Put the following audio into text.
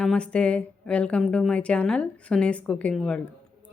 నమస్తే, welcome to my channel Suni's cooking world.